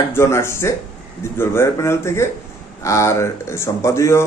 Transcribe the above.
জন আসছে ডিপজল ভাইয়ের প্যানেল থেকে, আর সম্পাদীয়।